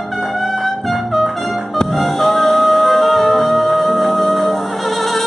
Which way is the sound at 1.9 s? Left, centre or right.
Centre.